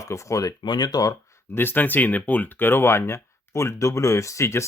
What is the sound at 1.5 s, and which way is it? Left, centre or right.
Speech, left.